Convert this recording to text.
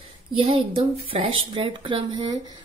यह एकदम fresh bread crumb है।